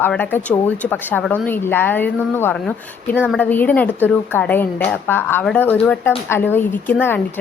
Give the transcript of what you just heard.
അവിടെയൊക്കെ ചോദിച്ചു, പക്ഷെ അവിടെ ഒന്നും ഇല്ലായിരുന്നു എന്ന് പറഞ്ഞു. പിന്നെ നമ്മുടെ വീടിനടുത്തൊരു കടയുണ്ട്. അപ്പോൾ അവിടെ ഒരു വട്ടം അലുവ ഇരിക്കുന്ന കണ്ടിട്ടുണ്ട്.